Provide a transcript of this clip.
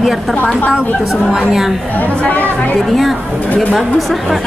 Biar terpantau gitu semuanya. Jadinya ya bagus lah Pak.